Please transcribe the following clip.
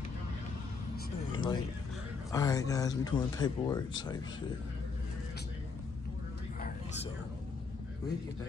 Like, all right, guys, we doing paperwork type shit. Alright, so we get back.